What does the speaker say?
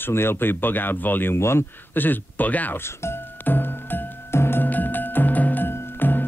From the LP Bug Out Volume 1, this is Bug Out.